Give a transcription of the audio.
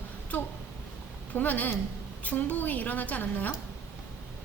좀 보면은 중복이 일어나지 않았나요?